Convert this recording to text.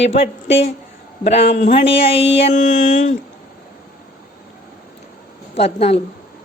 పట్టి బ్రాహ్మణి అయ్యన్. 14.